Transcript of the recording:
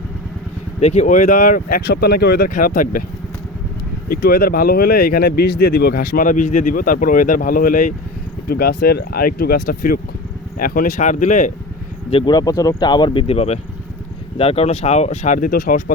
দেখি ওয়েদার এক সপ্তাহ নাকি ওয়েদার খারাপ থাকবে, একটু ওয়েদার ভালো হলে এখানে বিষ দিয়ে দিব, ঘাস মারা বিষ দিয়ে দিব। তারপর ওয়েদার ভালো হলেই একটু গাছের আর একটু গাছটা ফিরুক। এখনই সার দিলে যে গোড়া পচা রোগটা আবার বৃদ্ধি পাবে, যার কারণে সার দিতেও সাহস।